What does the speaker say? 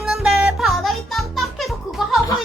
있는데 바닥이 딱딱해서 그거 하고.